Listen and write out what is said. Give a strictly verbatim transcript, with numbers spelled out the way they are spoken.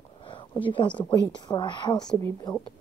Want you guys to wait for our house to be built.